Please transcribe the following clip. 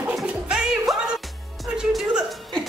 Babe, why the would you do that?